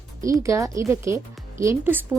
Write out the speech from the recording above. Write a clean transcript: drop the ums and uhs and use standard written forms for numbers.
ಈಗ ಇದಕ್ಕೆ 8 ಸ್ಪೂನ್.